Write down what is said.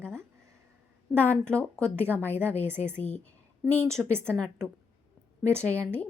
కదా, దాంట్లో కొద్దిగా మైదా వేసేసి నేను చూపిస్తున్నట్టు మీరు చేయండి.